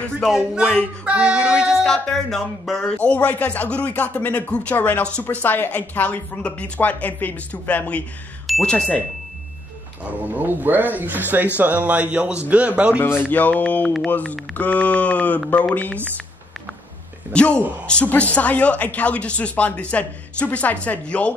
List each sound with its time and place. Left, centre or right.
1.0 s child singing: centre
1.7 s a woman's voice: centre
10.2 s a man's voice: right
13.0 s a woman's voice: left
17.3 s a woman's voice: centre